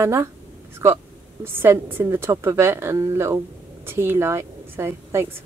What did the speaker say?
It's got scents in the top of it and a little tea light, so thanks.